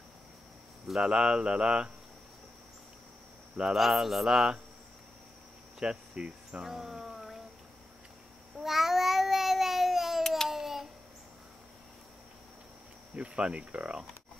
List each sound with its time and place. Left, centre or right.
1.0 s speech: centre
3.7 s speech: centre
5.8 s cricket: right
6.6 s a sound: centre
8.5 s cat: centre
10.2 s babbling: centre
10.5 s a sound: centre
13.1 s speech: right